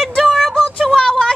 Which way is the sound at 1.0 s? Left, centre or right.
Centre.